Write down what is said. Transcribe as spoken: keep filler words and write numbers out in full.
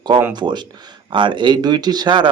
Compost. আর এই দুইটি সার।